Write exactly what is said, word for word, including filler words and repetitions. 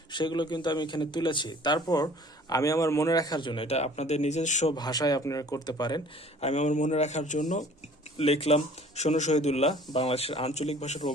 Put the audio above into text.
সেগুলো কিন্তু আমি এখানে তুলেছি। তারপর আমি আমার মনে রাখার জন্য, এটা আপনাদের নিজস্ব ভাষায় আপনারা করতে পারেন, আমি আমার মনে রাখার জন্য লিখলাম শোনো শহীদুল্লাহ বাংলাদেশের আঞ্চলিক ভাষার।